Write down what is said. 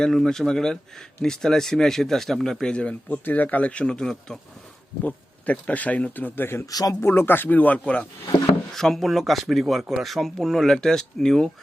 নুরমেশন মার্কেটের নিচতলায় সিমে এসে আসলে আপনারা পেয়ে যাবেন। প্রতিটা কালেকশন নতুনত্ব, প্রত্যেকটা শাড়ি নতুনত্ব। দেখেন সম্পূর্ণ কাশ্মীর ওয়ার্ক করা, সম্পূর্ণ কাশ্মীরি ওয়ার্ক করা, সম্পূর্ণ লেটেস্ট নিউ।